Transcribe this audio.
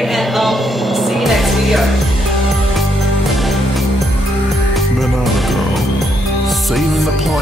And see you next video. Banana Girl, saving the planet.